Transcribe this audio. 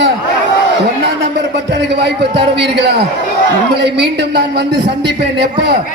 1ஆம் நம்பர் பட்டனுக்கு வாய்ப்பு தருவீர்களா? உங்களை மீண்டும் நான் வந்து சந்திப்பேன். எப்போ?